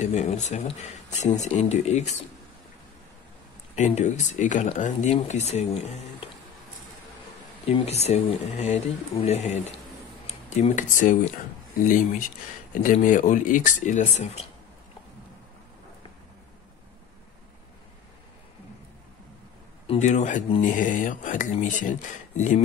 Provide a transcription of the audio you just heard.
يؤول صفر sinus n de x égale un، ديما كيساوي هادو، ديما كتساوي هادي ولا هادي، ديما كتساوي limite عندما يؤول x إلى صفر. نديرو واحد النهاية، واحد المثال.